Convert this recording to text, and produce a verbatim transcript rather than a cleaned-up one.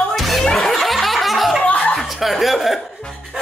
ใช่อะไร